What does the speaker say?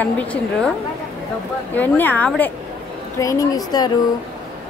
కనిపించిండ్రు. ఇవన్నీ ఆవిడే ట్రైనింగ్ ఇస్తారు.